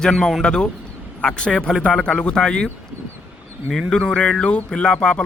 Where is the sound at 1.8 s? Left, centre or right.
Left.